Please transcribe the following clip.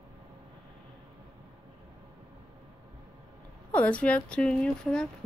Oh, let's react to new FNAF.